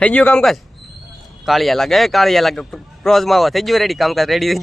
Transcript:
થઈ ગયું કામકાજ? કાળિયા લાગે, કાળિયા લાગે. ક્રોઝમાં આવો. થઈ ગયું રેડી કામકાજ? રેડી.